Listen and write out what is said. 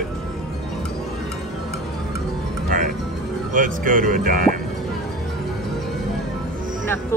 All right, let's go to a dime.